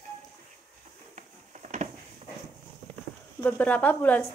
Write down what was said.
Beberapa bulan.